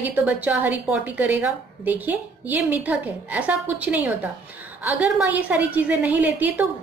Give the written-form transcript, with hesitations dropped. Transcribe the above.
तो बच्चा हरी पॉटी करेगा। देखिए ये मिथक है, ऐसा कुछ नहीं होता। अगर माँ ये सारी चीजें नहीं लेती है तो